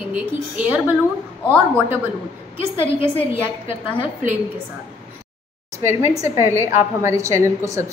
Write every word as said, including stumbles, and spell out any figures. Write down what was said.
कि air balloon और water balloon किस तरीके से रिएक्ट करता है फ्लेम के साथ। एक्सपेरिमेंट से पहले आप हमारे चैनल को सब्सक्राइब।